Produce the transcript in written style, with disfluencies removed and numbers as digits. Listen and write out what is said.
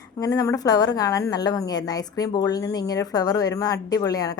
അങ്ങനെ നമ്മുടെ ഫ്ലവർ കാണാൻ നല്ല ഭംഗിയായിരുന്നു. ഐസ്ക്രീം ബോളിൽ നിന്ന് ഇങ്ങനെ ഒരു ഫ്ലവർ വരുമ്പോൾ അടിപൊളിയാണ്.